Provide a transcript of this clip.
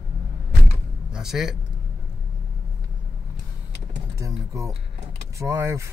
That's it. Then we go drive.